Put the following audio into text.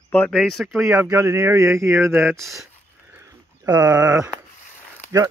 But basically, I've got an area here that's got